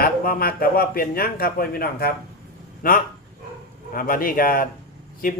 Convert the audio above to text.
ดบ่มักแต่ว่าเปลี่ยนหยังครับพ่อพี่น้องครับ เนาะ บัดนี้ก็ คลิป